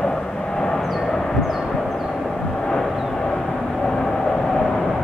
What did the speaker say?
(no speech)